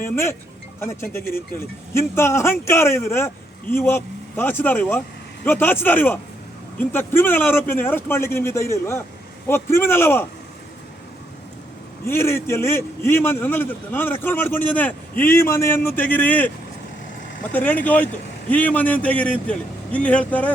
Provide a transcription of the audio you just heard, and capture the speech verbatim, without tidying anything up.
ಮನೆಯನ್ನೇ connection ತೆಗೀರಿ ಅಂತೇಳಿ. ಇಂಥ ಅಹಂಕಾರ ಇದ್ರೆ ಇವ ತಹಸೀಲ್ದಾರ್, ಇವ ಇವ ತಹಸೀಲ್ದಾರ್ ಇವ ಇಂಥ ಕ್ರಿಮಿನಲ್ ಆರೋಪಿಯನ್ನು ಅರೆಸ್ಟ್ ಮಾಡ್ಲಿಕ್ಕೆ ನಿಮಗೆ ಧೈರ್ಯ ಇಲ್ವಾ? ಅವ ಕ್ರಿಮಿನಲ್ ಅವ. ಈ ರೀತಿಯಲ್ಲಿ ಈ ಮನೆ ನನ್ನಲ್ಲಿ ನಾನು ರೆಕಾರ್ಡ್ ಮಾಡ್ಕೊಂಡಿದ್ದೇನೆ. ಈ ಮನೆಯನ್ನು ತೆಗಿರಿ, ಮತ್ತೆ ರೇಣಿಕೆ ಹೋಯ್ತು, ಈ ಮನೆಯನ್ನು ತೆಗೀರಿ ಅಂತೇಳಿ ಇಲ್ಲಿ ಹೇಳ್ತಾರೆ.